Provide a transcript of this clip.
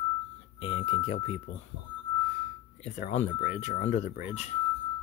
and can kill people if they're on the bridge or under the bridge.